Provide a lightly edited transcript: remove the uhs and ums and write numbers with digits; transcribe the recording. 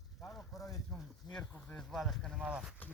Дару корові цю мірку би звалишка не мала.